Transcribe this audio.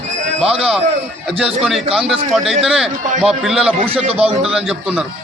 బాగా చేసుకొని కాంగ్రెస్ పార్టీ అయితేనే మా పిల్లల భవిష్యత్తు బాగుంటుందని చెప్తున్నారు.